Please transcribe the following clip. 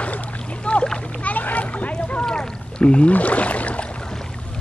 Dito! Halika dito.